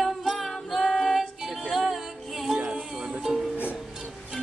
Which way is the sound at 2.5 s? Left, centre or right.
Right.